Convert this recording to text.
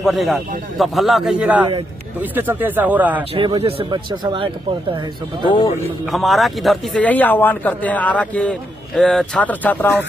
बढ़ेगा तो आप हल्ला करिएगा, तो इसके चलते ऐसा हो रहा है। 6 बजे से बच्चा सब आके पढ़ता है सब। तो हम आरा की धरती से यही आह्वान करते हैं आरा के छात्र छात्राओं।